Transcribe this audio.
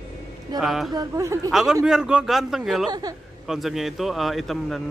Aku kan biar gua ganteng ya lo. Konsepnya itu hitam dan.